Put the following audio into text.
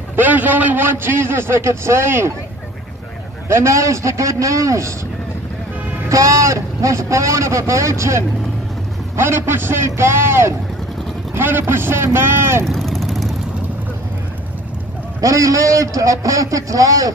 There's only one Jesus that could save, and that is the good news. God was born of a virgin, 100% God, 100% man. And he lived a perfect life.